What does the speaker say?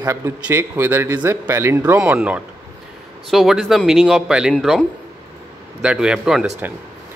Have to check whether it is a palindrome or not. So what is the meaning of palindrome? That we have to understand.